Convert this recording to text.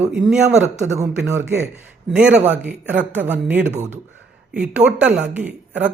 ಇನ್ಯಾವ ರಕ್ತದ ಗುಂಪಿನವ್ರಿಗೆ ನೇರವಾಗಿ ರಕ್ತವನ್ನು ನೀಡಬಹುದು. ಈ ಟೋಟಲ್ ಆಗಿ.